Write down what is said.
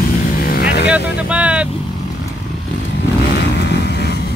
Had to go through the mud.